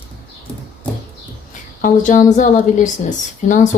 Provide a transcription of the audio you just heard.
Alacağınızı alabilirsiniz. Finans.